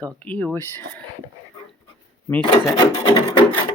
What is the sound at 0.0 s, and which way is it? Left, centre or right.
Speech, centre.